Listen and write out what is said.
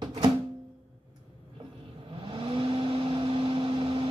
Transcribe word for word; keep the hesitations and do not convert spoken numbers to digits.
(no speech)